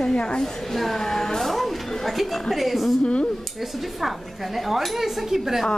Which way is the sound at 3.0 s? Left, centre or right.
Left.